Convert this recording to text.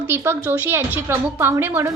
दीपक जोशी यांची प्रमुख पाहुणे म्हणून.